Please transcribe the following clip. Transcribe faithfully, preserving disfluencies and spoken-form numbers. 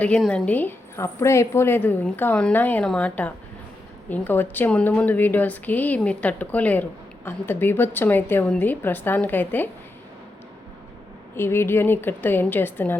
జరిగిందండి. అప్పుడే అయిపోలేదు, ఇంకా ఉన్నాయన్నమాట. ఇంకా వచ్చే ముందు ముందు వీడియోస్కి మీరు తట్టుకోలేరు, అంత బీభత్సం అయితే ఉంది. ప్రస్తుతానికైతే ఈ వీడియోని ఇక్కడితో ఎండ్ చేస్తున్నాను.